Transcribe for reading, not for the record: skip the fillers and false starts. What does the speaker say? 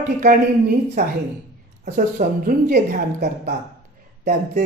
ठिकाणी मीच आहे असं समजून जे ध्यान करतात त्यांचे.